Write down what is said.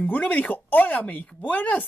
Ninguno me dijo: "Hola, Make, buenas